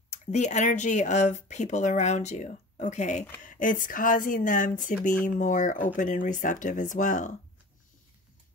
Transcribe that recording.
The energy of people around you, okay? It's causing them to be more open and receptive as well.